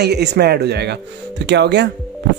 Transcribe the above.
ये इसमें ऐड हो जाएगा। तो क्या हो गया?